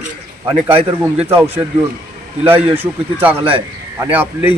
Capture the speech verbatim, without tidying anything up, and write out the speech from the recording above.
आणि काहीतरी गुंगीचं औषध देऊन तिला येशू किती चांगला आहे आणि आपले.